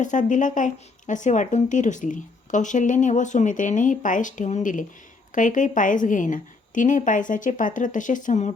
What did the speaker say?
प्रसाद दिला काय, असे वाटून ती रुसली. कौशल्येने व सुमित्रेनेही पायस ठेवून दिले. कैकेयी पायस घेईना. तिने पायसाचे पात्र तसेच समोर.